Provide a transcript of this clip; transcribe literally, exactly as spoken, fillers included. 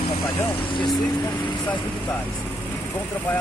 Batalhão, dezesseis novos policiais militares, que vão trabalhar.